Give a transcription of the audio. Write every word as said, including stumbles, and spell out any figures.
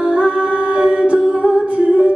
말도.